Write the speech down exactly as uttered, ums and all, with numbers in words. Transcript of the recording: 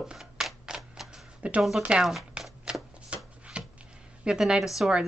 But don't look down. We have the Knight of Swords.